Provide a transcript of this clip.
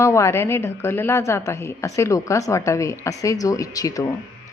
वाऱ्याने ढकलला जात आहे असे लोकांस वाटावे असे जो इच्छितो.